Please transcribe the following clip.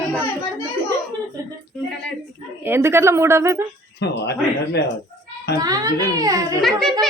ఎందుకట్లా మూడో వైపు? వాడు తినర్లే వాడు.